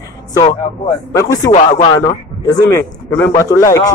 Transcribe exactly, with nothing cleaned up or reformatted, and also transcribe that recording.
So, make we see what I go on, no? You see me? Remember to like,